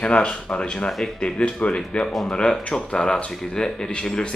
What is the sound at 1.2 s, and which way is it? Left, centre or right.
Speech, left.